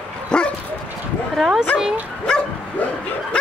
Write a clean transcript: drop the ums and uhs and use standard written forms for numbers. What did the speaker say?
Rosie.